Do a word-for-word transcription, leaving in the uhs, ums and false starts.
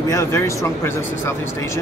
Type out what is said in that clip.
We have a very strong presence in Southeast Asia.